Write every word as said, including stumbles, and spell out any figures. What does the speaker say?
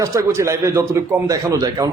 চেষ্টা করছি লাইভে যতটুকু কম দেখানো যায়, কারণ।